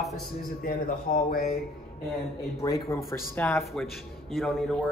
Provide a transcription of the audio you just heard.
Offices at the end of the hallway and a break room for staff, which you don't need to worry.